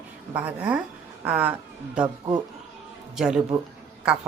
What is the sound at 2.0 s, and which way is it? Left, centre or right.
Speech, centre.